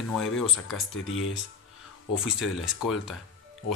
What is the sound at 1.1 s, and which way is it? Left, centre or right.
Speech, left.